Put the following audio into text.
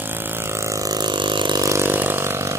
(no speech)